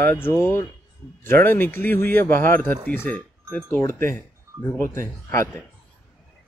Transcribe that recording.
जो जड़ निकली हुई है बाहर धरती से, उन्हें तोड़ते हैं, भिगोते हैं, खाते हैं।